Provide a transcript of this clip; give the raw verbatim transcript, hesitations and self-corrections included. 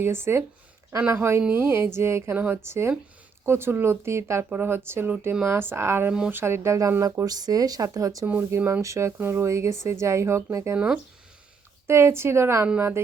গেছে, আনা হয়নি। এই যে এখানে হচ্ছে কচুর লতি, তারপরে হচ্ছে লোটে মাছ আর মশারির ডাল রান্না করছে, সাথে হচ্ছে মুরগির মাংস এখনো রয়ে গেছে, যাই হোক না কেন। তো এ ছিল রান্না।